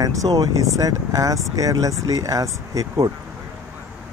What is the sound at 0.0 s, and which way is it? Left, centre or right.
Speech, right.